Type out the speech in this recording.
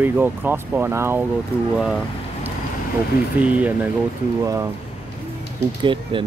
We go across for now, go to Koh Phi Phi and then go to Phuket and